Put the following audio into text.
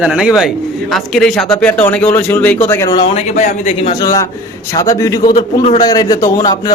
জানে নাকি ভাই? আজকের এই সাদা পেয়ারটা অনেকে বলবো শিমুল ভাই এই কথা কেন বলে? অনেকে ভাই আমি দেখি মাশাআল্লাহ সাদা বিউটি কবুতর 1500 টাকা রেট দেয়, তখন আপনারা।